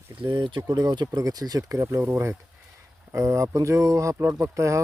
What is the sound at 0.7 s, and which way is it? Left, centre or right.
Speech, right.